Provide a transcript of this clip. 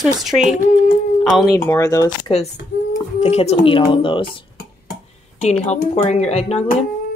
Christmas tree. I'll need more of those because the kids will eat all of those. Do you need help pouring your eggnog, Liam?